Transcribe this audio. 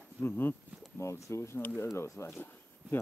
Mhm. Morgens duschen und wieder los weiter. Ja.